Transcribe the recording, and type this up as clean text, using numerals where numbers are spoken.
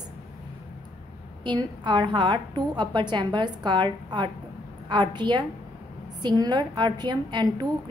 In our heart, two upper chambers called atria, singular atrium, and two